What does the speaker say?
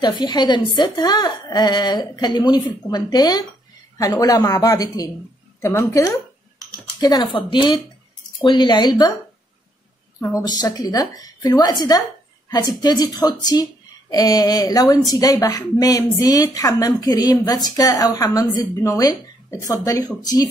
في حاجة نسيتها كلموني في الكومنتات هنقولها مع بعض تاني. تمام كده. كده أنا فضيت كل العلبة اهو بالشكل ده. في الوقت ده هتبتدي تحطي لو انت جايبه حمام زيت، حمام كريم فاتيكا أو حمام زيت بنويل، اتفضلي حطيه.